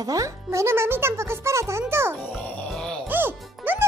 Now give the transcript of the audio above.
Bueno, mami, tampoco es para tanto. ¿Dónde